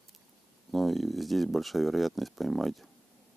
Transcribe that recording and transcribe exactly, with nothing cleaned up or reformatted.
Но здесь большая вероятность поймать.